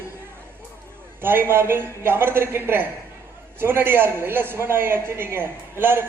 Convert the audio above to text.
தாய்மார்கள், இங்கு அமர்ந்திருக்கின்ற சிவனடியார்கள் எல்லாம் சிவனாயாச்சு. நீங்க எல்லாரும்.